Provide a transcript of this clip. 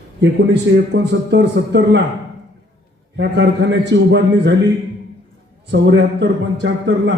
1969-70ला ह्या कारखान्याची उभारणी झाली. 74-75ला.